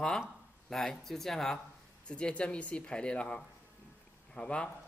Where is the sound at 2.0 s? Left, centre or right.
Centre.